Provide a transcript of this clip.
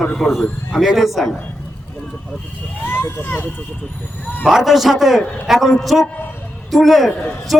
করবে, আমি এটাই চাই। ভারতের সাথে এখন চোখ তুলে চোখ।